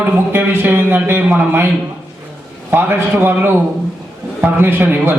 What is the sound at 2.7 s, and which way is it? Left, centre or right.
A man's voice, right.